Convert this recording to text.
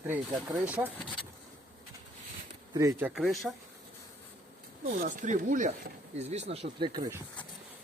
Третя криша. Третя криша. Ну, у нас три вуля і, звісно, що три криші.